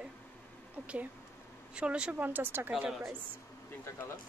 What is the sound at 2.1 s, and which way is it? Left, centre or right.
Speech, right.